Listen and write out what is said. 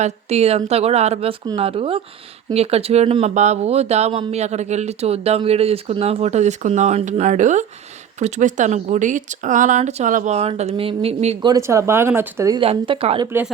పత్తి ఇదంతా కూడా ఆరబోసుకున్నారు. ఇంక ఇక్కడ చూడండి మా బాబు, దా మమ్మీ అక్కడికి వెళ్ళి చూద్దాం, వీడియో తీసుకుందాం, ఫోటో తీసుకుందాం అంటున్నాడు. ఇప్పుడు చూపిస్తాను గుడి. చాలా అంటే చాలా బాగుంటుంది. మీకు కూడా చాలా బాగా నచ్చుతుంది. ఇది అంతా ఖాళీ ప్లేస్.